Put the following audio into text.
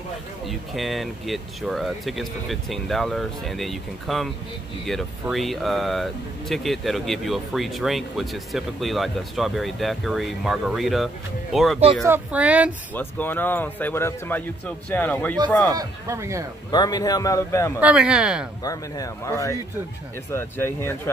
You can get your tickets for $15, and then you can come. You get a free ticket that'll give you a free drink, which is typically like a strawberry daiquiri, margarita, or a beer. What's up, friends? What's going on? Say what up to my YouTube channel. Where you from? Up? Birmingham. Birmingham, Alabama. Birmingham. Birmingham. All right. What's your YouTube channel? It's a J Hen.